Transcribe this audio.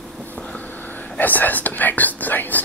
It says to mix things.